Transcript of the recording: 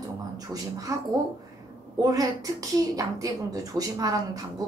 동안 조심하고 올해 특히 양띠분들 조심하라는 당부.